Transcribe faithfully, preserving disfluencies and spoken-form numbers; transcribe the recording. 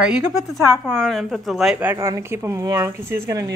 All right, you can put the top on and put the light back on to keep him warm because he's gonna need.